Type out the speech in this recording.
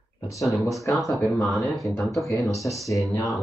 L'azione imboscata permane fintanto che non si assegna.